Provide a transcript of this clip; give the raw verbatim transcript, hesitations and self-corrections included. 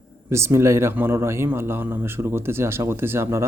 বিসমিল্লাহির রহমানুর রাহিম, আল্লাহর নামে শুরু করতেছি। আশা করতেছি আপনারা।